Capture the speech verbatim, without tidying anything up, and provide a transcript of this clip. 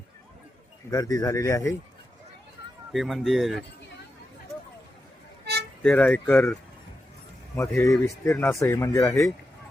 गर्दी झालेली आहे. हे मंदिर तेरा एकर मध्ये विस्तीर्ण असं हे मंदिर आहे.